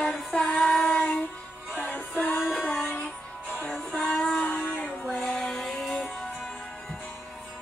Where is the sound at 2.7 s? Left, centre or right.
Centre.